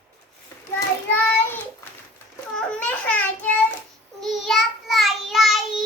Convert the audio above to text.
ลอยลอย ไม่หาเจอยีรับลอยลอย